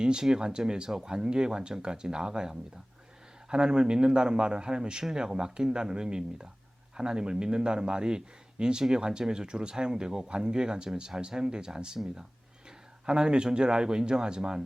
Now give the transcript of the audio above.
인식의 관점에서 관계의 관점까지 나아가야 합니다. 하나님을 믿는다는 말은 하나님을 신뢰하고 맡긴다는 의미입니다. 하나님을 믿는다는 말이 인식의 관점에서 주로 사용되고 관계의 관점에서 잘 사용되지 않습니다. 하나님의 존재를 알고 인정하지만